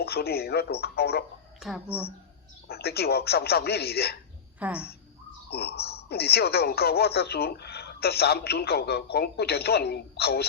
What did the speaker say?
60 นี่เนาะ ตัวเก่าเนาะ ค่ะปู่ ตะกี้ออกซ้ำๆ ดีๆ เด้ ค่ะ มันสิเที่ยวแต่ของเก่าว่าแต่ 309 ก็ของครูจันทร์เขา